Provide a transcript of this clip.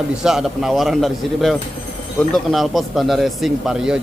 Bisa ada penawaran dari sini bro untuk knalpot standar racing Vario.